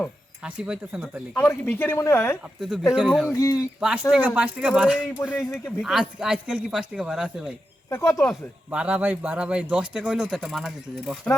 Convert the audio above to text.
হাসি পাইতেছে না তাহলে? আমার কি ভিখারি মনে হয়? এই আপনি তো ভিখারি না ভাই। লুঙ্গি। 5 টাকা, 5 টাকা ভাড়া। এই পরে এই দেখে ভিখারি। আজকাল কি 5 টাকা ভাড়া আছে ভাই? তা কত আছে? ভাড়া ভাই 10 টাকা হইলেও তো একটা মানা যেত যে 10 টাকা।